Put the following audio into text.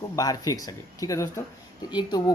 बाहर फेंक सके। ठीक है दोस्तों, तो एक तो वो।